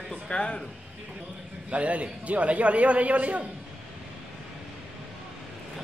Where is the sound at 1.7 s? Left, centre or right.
Right.